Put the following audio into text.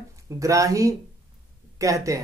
ग्राही कहते हैं।